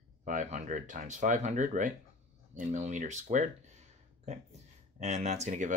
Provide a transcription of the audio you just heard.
500 times 500, right, in millimeters squared. Okay, and that's going to give